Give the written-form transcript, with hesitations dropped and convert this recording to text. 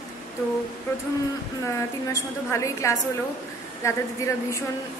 তো প্রথম 3 মাস মতো ভালোই ক্লাস হলো, দাদা দিদিরা ভীষণ।